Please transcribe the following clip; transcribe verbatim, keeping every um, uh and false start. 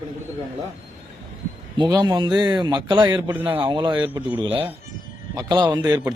பண்ணி கொடுத்துருக்காங்களா? முகாம் வந்து மக்களாக ஏற்படுத்தினாங்க, அவங்களா ஏற்படுத்தி கொடுக்கல, மக்களாக வந்து ஏற்படுத்தி.